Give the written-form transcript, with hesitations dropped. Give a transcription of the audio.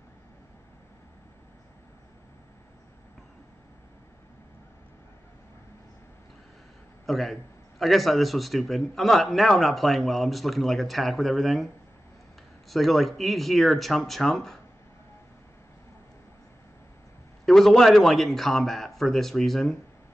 Okay, I guess this was stupid. I'm not playing well. I'm just looking to like attack with everything. So they go like eat here, chump chump. It was the one I didn't want to get in combat for this reason.